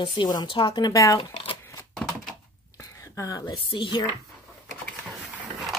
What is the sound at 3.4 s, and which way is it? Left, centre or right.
Speech, left.